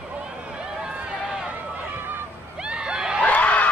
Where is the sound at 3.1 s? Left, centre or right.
Left.